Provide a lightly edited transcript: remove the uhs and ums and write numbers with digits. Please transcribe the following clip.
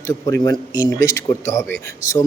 পরিমাণ ইনভেস্ট করতে হবে। সো।